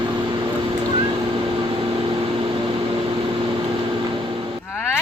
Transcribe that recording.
હા.